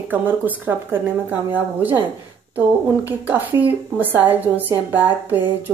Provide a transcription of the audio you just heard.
कमर को स्क्रब करने में कामयाब हो जाएं तो उनके काफ़ी मसाइल जो से हैं बैक पे जो।